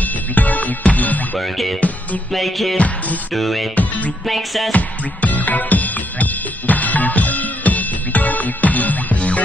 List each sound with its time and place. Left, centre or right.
0.0 s music: left
1.4 s music: centre
4.7 s music: left